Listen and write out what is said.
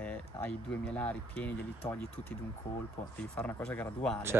Hai due mielari pieni, glieli togli tutti d'un colpo, devi fare una cosa graduale.